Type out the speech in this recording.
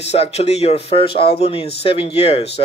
It's actually your first album in 7 years.